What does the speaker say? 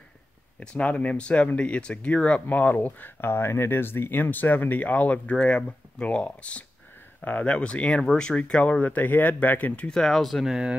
It's not an M70, it's a gear up model, and it is the M70 Olive Drab Gloss. That was the anniversary color that they had back in 2000.